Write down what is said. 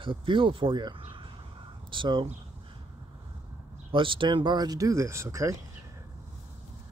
of fuel for you. So let's stand by to do this, okay?